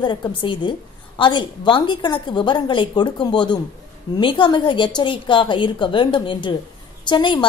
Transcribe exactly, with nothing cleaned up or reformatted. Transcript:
பதிவிறக்கம் செய்து அதில் வங்கிக் கணக்கு விவரங்களை கொடுக்கும் போதும் மிக மிக எச்சரிக்கையாக இருக்க வேண்டும் என்று சென்னை.